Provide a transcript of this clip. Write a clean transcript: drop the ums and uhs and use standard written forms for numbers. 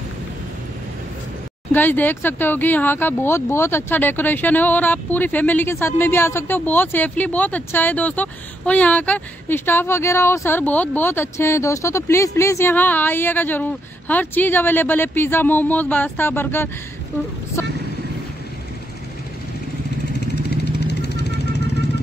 Guys देख सकते हो कि यहाँ का बहुत बहुत अच्छा डेकोरेशन है और आप पूरी फैमिली के साथ में भी आ सकते हो, बहुत सेफली बहुत अच्छा है दोस्तों। और यहाँ का स्टाफ वगैरह और सर बहुत बहुत अच्छे हैं दोस्तों। तो प्लीज़ प्लीज़ यहाँ आइएगा ज़रूर, हर चीज़ अवेलेबल है, pizza, momos, pasta, burger.